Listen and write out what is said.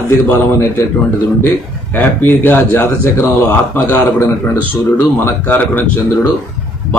ఆర్థిక బలం అనేటటువంటిది ఉండి హ్యాపీగా జాతచక్రంలో ఆత్మకారకుడైనటువంటి సూర్యుడు, మనకారకుడైన చంద్రుడు.